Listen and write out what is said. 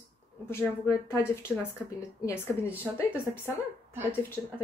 Boże, ja w ogóle ta dziewczyna z kabiny... Nie, z kabiny 10? To jest napisane? Tak. Ta dziewczyna.